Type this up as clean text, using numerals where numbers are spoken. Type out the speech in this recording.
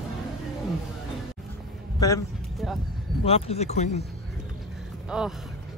Bev? Yeah. What happened to the Queen? Oh.